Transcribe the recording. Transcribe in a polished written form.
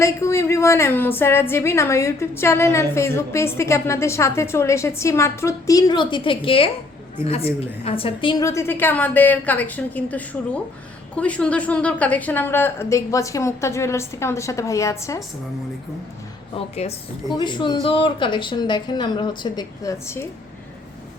আলাইকুম এভরিওয়ান, আমি মুসাররাত জাবিন। আমার YouTube channel and Facebook page থেকে আপনাদের সাথে চলে এসেছি মাত্র 3 রতি থেকে। তিন রতি এগুলো, হ্যাঁ। আচ্ছা, 3 রতি থেকে আমাদের কালেকশন কিন্তু শুরু। খুবই সুন্দর সুন্দর কালেকশন আমরা দেখবো আজকে মুক্তা জুয়েলার্স থেকে। আমাদের সাথে ভাইয়া আছে। আসসালামু আলাইকুম। ওকে, খুবই সুন্দর কালেকশন দেখেন, আমরা হচ্ছে দেখতে যাচ্ছি।